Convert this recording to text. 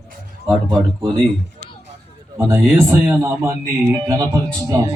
పాట పాడుకొని మన యేసయ్య నామాన్ని ఘనపరచుదాం.